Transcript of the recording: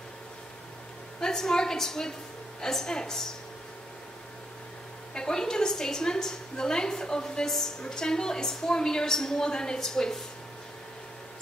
Let's mark its width as x. According to the statement, the length of this rectangle is 4 meters more than its width.